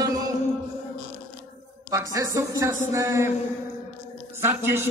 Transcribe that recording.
Pak ze současné zatěž.